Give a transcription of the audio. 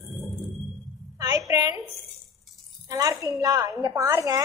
Hi friends, நல்லா இருக்கீங்களா? இங்கே பாருங்க.